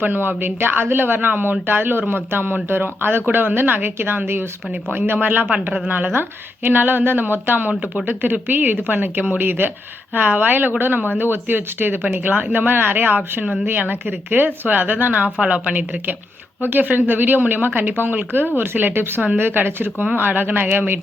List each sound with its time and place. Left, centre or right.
0.0 s speech: right
7.7 s speech: right
8.0 s speech: right